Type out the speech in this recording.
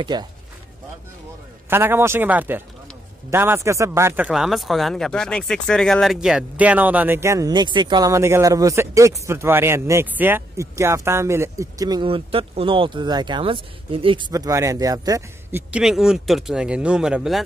Aka. Qanaqa mashinaga barter? Damaskasi barter qilamiz, qolganini gaplashamiz. Nexia so'raganlarga Denodan ekan, Nexia olaman deganlar bo'lsa, eksport variant Nexia 2 avtomobili 2014 16 da akamiz. Endi eksport variant deyapti. 2014 dan nomeri bilan.